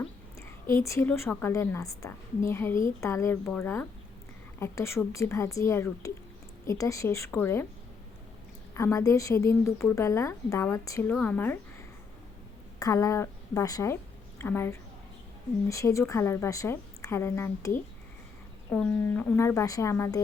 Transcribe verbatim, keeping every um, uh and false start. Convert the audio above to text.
এই ছিল সকালের নাস্তা, নেহারি, তালের বড়া, একটা সবজি ভাজি আর রুটি। এটা শেষ করে আমাদের সেদিন দুপুরবেলা দাওয়াত ছিল আমার খালা বাসায়, আমার সেজো খালার বাসায়, হেলেন আন্টি, ওনার বাসায় আমাদের।